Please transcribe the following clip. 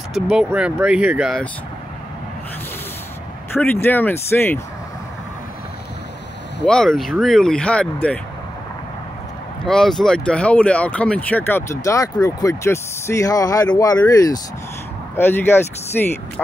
The boat ramp right here, guys. Pretty damn insane. Water's really high today. I was like, the hell with it. I'll come and check out the dock real quick just to see how high the water is. As you guys can see,